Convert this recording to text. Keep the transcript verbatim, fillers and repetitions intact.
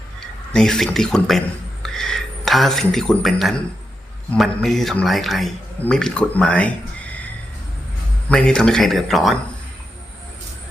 ในสิ่งที่คุณเป็น ถ้าสิ่งที่คุณเป็นนั้น มันไม่ได้ทำร้ายใคร ไม่ผิดกฎหมาย ไม่ได้ทำให้ใครเดือดร้อน